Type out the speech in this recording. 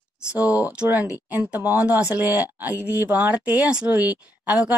So చూడండి ఎంత బాగుందో అసలు. ఇది వాడితే అసలు అవకాడో.